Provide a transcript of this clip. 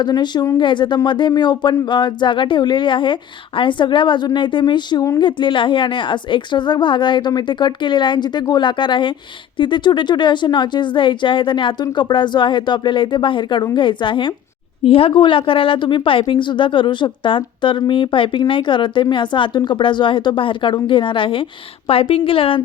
बाजूने शिवून घ्यायचं. तर मध्ये मी ओपन जागा ठेवलेली आहे आणि सगळ्या बाजूंना इथे मी शिवून घेतलेलं आहे आणि एक्स्ट्राचा भाग आहे तो मी इथे कट केलेला आहे. जिथे गोलाकार आहे तिथे छोटे छोटे असे नॉचेस द्यायचे आहेत आणि आतून कपडा जो आहे तो आपल्याला इथे बाहेर काढून घ्यायचा आहे. ह्या गोल आकाराला तुम्ही पायपिंगसुद्धा करू शकता, तर मी पायपिंग नाही करत आहे, मी असा आतून कपडा जो आहे तो बाहेर काढून घेणार आहे. पायपिंग केल्यानंतर.